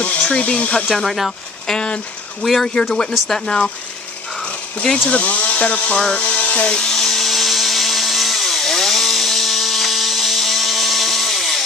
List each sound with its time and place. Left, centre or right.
0.0 s speech: left
0.8 s speech: centre
1.7 s a sound: centre
2.4 s speech: centre
5.1 s speech: left
6.7 s a sound: centre